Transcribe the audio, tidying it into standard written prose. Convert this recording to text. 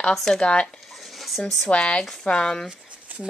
I also got some swag from